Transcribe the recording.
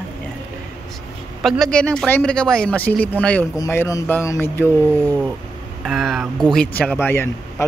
Yan. Paglagay ng primer kabayan, masilip mo na yon kung mayroon bang medyo guhit siya kabayan.